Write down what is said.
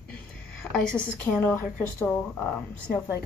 Isis's candle, her crystal snowflake.